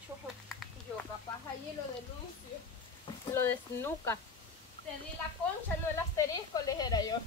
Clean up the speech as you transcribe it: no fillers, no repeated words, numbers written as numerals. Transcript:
Yo capaz allí lo denuncio. Lo desnuca. Te di la concha, no el asterisco, le dijera yo.